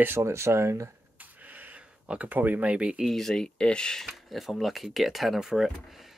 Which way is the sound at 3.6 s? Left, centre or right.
Centre.